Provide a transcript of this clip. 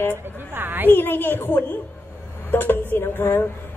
มีอะไรเนี่ยไอ้ขุน ต้องมีสิน้ำค้าง